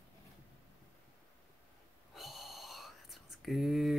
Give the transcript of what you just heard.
Oh, that smells good.